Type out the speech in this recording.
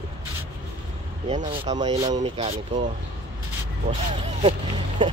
Yan ang kamay ng mekaniko.